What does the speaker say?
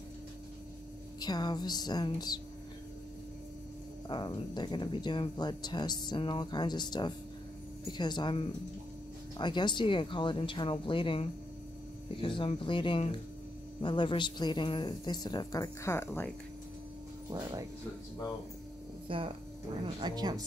Calves, and they're going to be doing blood tests and all kinds of stuff because I guess you can call it internal bleeding because I'm bleeding. My liver's bleeding. They said I've got a cut like, what, like It's about that. I can't.